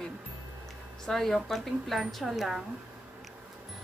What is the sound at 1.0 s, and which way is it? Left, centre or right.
Speech, centre.